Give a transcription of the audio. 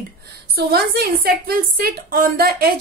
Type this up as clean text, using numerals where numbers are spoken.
So once the insect will sit on the edge